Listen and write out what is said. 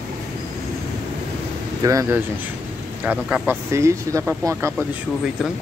Grande, ó, gente. Cada um capacete, dá pra pôr uma capa de chuva aí tranquilo.